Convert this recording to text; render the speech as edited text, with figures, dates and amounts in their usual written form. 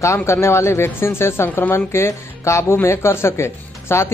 काम करने वाले वैक्सीन से संक्रमण के काबू में कर सके। साथ।